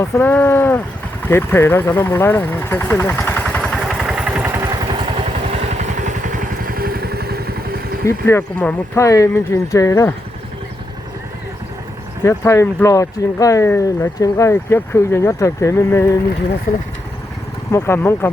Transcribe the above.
Xwb na, kev phem rau cov no mus laib na, Texas na. Ib pliag kuv mam mus thaij me ntsis ntses na, thiab thaij nplog ci nqaij, lawv ci nqaij kiab khw ces nyob raws kev me me me ntsis no xwb na. Muaj qas Hmoob qas.